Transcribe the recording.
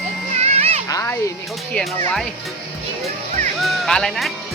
ใช่ นี่เขาเขียนเอาไว้ ปลาอะไรนะ